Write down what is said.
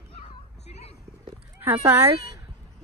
High five.